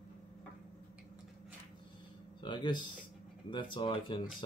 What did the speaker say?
So I guess that's all I can say.